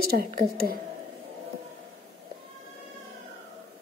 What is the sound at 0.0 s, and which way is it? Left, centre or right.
Speech, right.